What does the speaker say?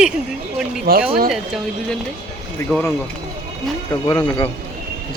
দুই পণ্ডিত কেমন যাচ্ছে আমাকে দুজন রে? গৌরাঙ্গ, গৌরাঙ্গ।